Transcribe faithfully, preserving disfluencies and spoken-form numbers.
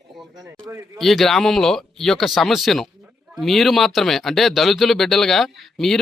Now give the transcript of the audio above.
ఈ గ్రామంలో ఈ యొక్క సమస్యను మీరు మాత్రమే, అంటే దళితులు బిడ్డలుగా మీరు.